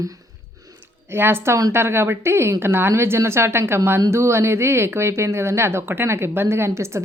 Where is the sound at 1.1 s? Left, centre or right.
Right.